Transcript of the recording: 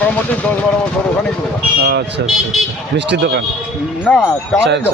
মোটামুটি 10-12 বছর ওখানেই করলাম। আচ্ছা আচ্ছা আচ্ছা। মিষ্টির দোকান? না, চায়ের।